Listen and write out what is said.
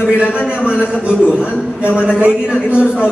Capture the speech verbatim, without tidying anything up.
Membedakan yang mana kebutuhan, yang mana keinginan, itu harus tahu.